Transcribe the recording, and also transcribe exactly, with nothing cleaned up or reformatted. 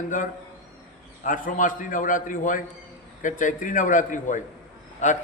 અંદર આસો માસની નવરાત્રિ હોય કે ચૈત્રી નવરાત્રિ હોય, આ.